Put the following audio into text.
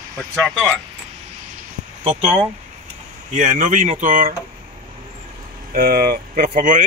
Tak přátelé, toto je nový motor pro Favorit.